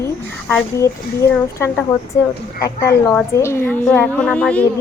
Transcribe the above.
আর বিয়ের অনুষ্ঠানটা হচ্ছে একটা লজে। তো এখন আমার রেডি।